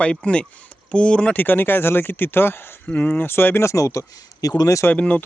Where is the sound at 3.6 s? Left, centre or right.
Left.